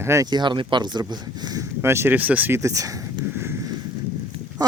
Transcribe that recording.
Глянь, який гарний парк зробили. Ввечері все світиться.